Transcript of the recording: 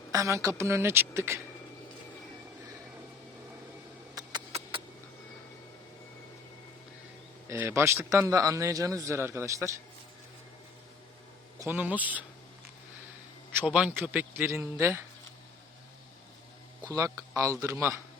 Hemen kapının önüne çıktık. Başlıktan da anlayacağınız üzere arkadaşlar, konumuz çoban köpeklerinde kulak aldırma.